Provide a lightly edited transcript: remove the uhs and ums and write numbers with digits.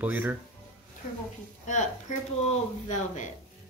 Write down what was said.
Eater? Purple velvet.